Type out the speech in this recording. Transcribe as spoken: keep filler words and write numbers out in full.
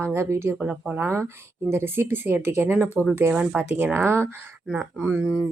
வாங்க வீடியோக்குள்ளே போகலாம். இந்த ரெசிபி செய்கிறதுக்கு என்னென்ன பொருள் தேவைன்னு பார்த்தீங்கன்னா, நான்.